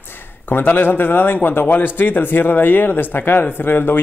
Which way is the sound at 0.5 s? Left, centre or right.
Left.